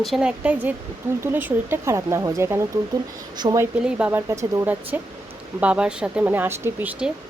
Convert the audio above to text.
Tension একটাই যে তুলতুলের শরীরটা খারাপ না হয়ে যায়, কারণ তুলতুল সময় পেলেই বাবার কাছে দৌড়াচ্ছে, বাবার সাথে মানে আষ্টে পিষ্টে।